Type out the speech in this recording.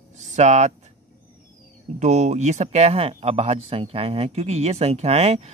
7, 2, ये सब क्या हैं? अभाज्य संख्याएं हैं, क्योंकि ये संख्याएं